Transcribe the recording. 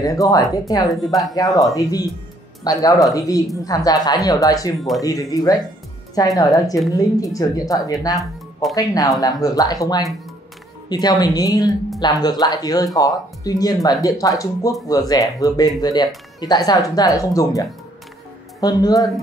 Đến câu hỏi tiếp theo đến từ bạn Gao Đỏ TV. Bạn Gao Đỏ TV cũng tham gia khá nhiều livestream của đi review đấy. China đang chiếm lĩnh thị trường điện thoại Việt Nam, có cách nào làm ngược lại không anh? Thì theo mình nghĩ làm ngược lại thì hơi khó. Tuy nhiên mà điện thoại Trung Quốc vừa rẻ vừa bền vừa đẹp thì tại sao chúng ta lại không dùng nhỉ? Hơn nữa.